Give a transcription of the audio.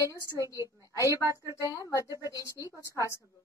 News 28 में। आइए बात करते हैं मध्य प्रदेश की कुछ खास खबरों।